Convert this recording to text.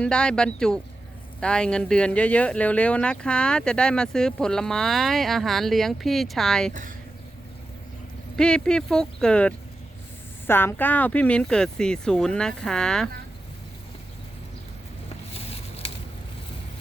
ได้บรรจุ ได้เงินเดือนเยอะๆ เร็วๆนะคะ จะได้มาซื้อผลไม้อาหารเลี้ยงพี่ชาย พี่ฟุกเกิด 39 พี่มิ้นเกิด 40 นะคะ